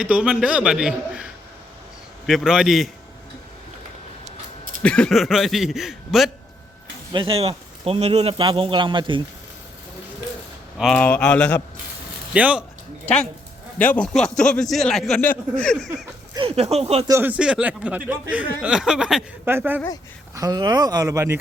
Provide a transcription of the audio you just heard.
ตัวมันเด้อบัดนี้ เรียบร้อยดี เรียบร้อยดี เบิร์ด ไม่ใช่วะ ผมไม่รู้นะป๋า ผมกำลังมาถึง เอาแล้วครับ เดี๋ยวช่าง เดี๋ยวผมขอตัวไปซื้ออะไรก่อนเด้อ เดี๋ยวผมขอตัวไปซื้ออะไรก่อน ไป ไป ไป ไป เอาละบัดนี้